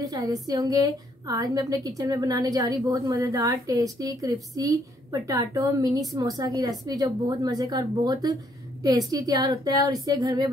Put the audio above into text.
खैरियत से होंगे। आज मैं अपने किचन में बनाने जा रही बहुत मज़ेदार tasty crispy potato mini samosa की रेसिपी, जो बहुत मज़े का और बहुत टेस्टी तैयार होता है और इससे घर में।